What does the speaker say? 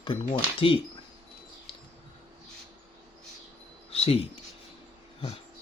เป็นงวดที่ 4